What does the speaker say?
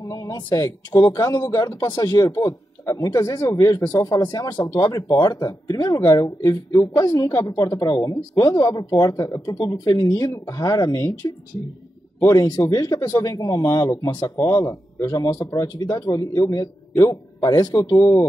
não segue. Te colocar no lugar do passageiro. Pô, muitas vezes eu vejo, o pessoal fala assim, ah, Marcelo, tu abre porta? Em primeiro lugar, eu quase nunca abro porta para homens. Quando eu abro porta para o público feminino, raramente. Sim. Porém, se eu vejo que a pessoa vem com uma mala ou com uma sacola, eu já mostro a proatividade, vou ali, eu mesmo. Parece que eu tô